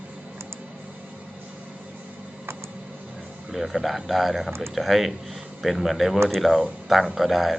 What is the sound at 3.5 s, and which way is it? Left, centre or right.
Speech, centre.